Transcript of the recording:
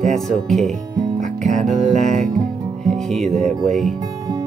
That's okay, I kinda like you that way.